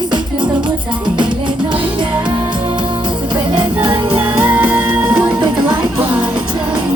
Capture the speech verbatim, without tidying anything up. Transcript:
คือตัวหัวใจไปเล็กน้อยนะ จะไปเล็กน้อยนะ ไปกันหลายกว่าใจ.